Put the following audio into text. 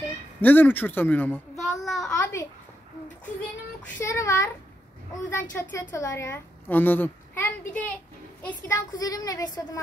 Neden uçurtamıyorsun ama? Vallahi abi kuzenimin kuşları var. O yüzden çatıya atıyorlar ya. Anladım. Hem bir de eskiden kuzenimle besliyordum.